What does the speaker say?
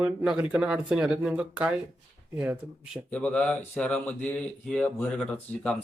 नागरिकांना अडचणी आल्यात, नेमकं काय हे आहे आता विषय? हे बघा, शहरामध्ये हे भुयार गटाचं जे काम.